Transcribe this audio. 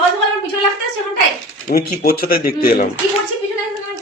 সকাল সকাল আমার পিছনে লাগতে আসছে ওখানটায়। তুমি কি করছো তাই দেখতে এলাম। কি করছি পিছনে?